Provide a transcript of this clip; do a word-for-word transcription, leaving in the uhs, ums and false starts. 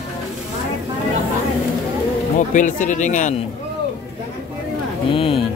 Mobil seringan. Hmm.